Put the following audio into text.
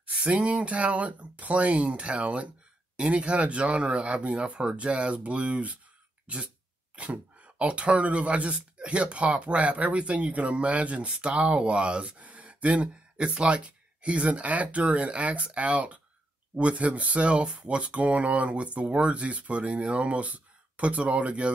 Singing talent, playing talent, any kind of genre. I mean, I've heard jazz, blues, just alternative, I just hip hop, rap, everything you can imagine style wise. Then it's like he's an actor and acts out with himself what's going on with the words he's putting and almost puts it all together.